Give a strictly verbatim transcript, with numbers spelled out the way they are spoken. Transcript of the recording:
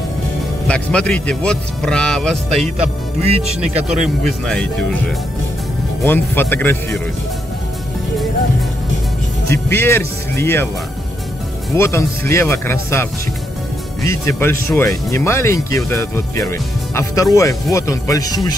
Так, смотрите, вот справа стоит обычный, который вы знаете уже. Он фотографирует. Теперь слева. Вот он слева, красавчик. Видите, большой. Не маленький вот этот вот первый, а второй, вот он, большущий.